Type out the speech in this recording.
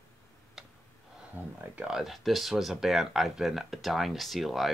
Oh my god, this was a band I've been dying to see live.